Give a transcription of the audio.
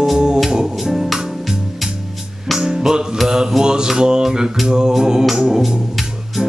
But that was long ago.